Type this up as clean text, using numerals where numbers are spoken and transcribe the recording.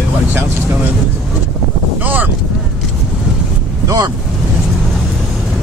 Council's gonna. Norm! Norm!